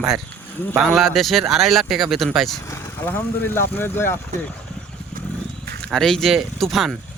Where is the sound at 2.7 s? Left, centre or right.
Left.